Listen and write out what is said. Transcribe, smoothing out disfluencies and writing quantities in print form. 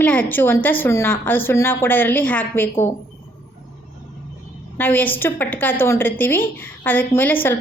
ಆಮೇಲೆ ಹಚ್ಚುವಂಥ ಸುಣ್ಣ, ಅದು ಸುಣ್ಣ ಕೂಡ ಅದರಲ್ಲಿ ಹಾಕಬೇಕು. ನಾವು ಎಷ್ಟು ಪಟ್ಕ ತೊಗೊಂಡಿರ್ತೀವಿ ಅದಕ್ಕೆ ಮೇಲೆ ಸ್ವಲ್ಪ.